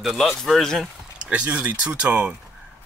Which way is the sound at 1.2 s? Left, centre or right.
Centre.